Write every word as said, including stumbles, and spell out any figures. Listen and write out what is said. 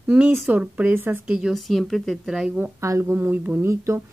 mis sorpresas, que yo siempre te traigo algo muy bonito.